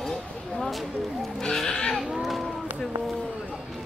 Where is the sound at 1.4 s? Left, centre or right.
Centre.